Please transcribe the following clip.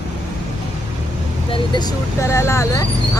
तर इथे शूट करायला आलोय.